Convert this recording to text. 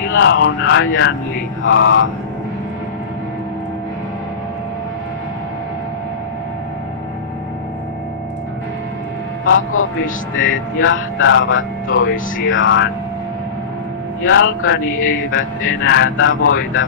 Tila on ajan lihaa. Pakopisteet jahtaavat toisiaan. Jalkani eivät enää tavoita.